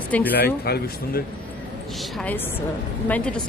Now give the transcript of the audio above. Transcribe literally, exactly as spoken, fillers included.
Was denkst du? Vielleicht Halbe Stunde. Scheiße. Meint ihr, das